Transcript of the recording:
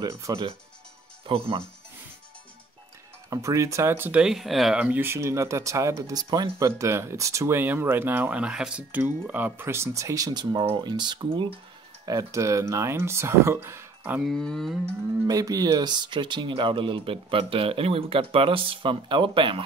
For the Pokemon. I'm pretty tired today. I'm usually not that tired at this point, but it's 2 a.m. right now, and I have to do a presentation tomorrow in school at 9, so I'm maybe stretching it out a little bit. But anyway, we got Butters from Alabama.